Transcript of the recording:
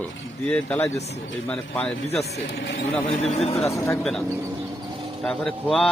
দিয়ে ঢালাই দিচ্ছে, এই মানে ভিজাচ্ছে, নোনা পানি দিয়ে ভিজালে তো রাস্তা থাকবে না। তারপরে খোয়া।